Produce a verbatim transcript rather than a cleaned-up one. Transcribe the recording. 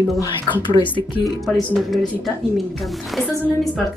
Mi mamá me compró este que parece una florecita y me encanta. Esta es una de mis partes.